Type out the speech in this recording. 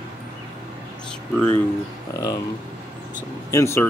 Screw, some insert.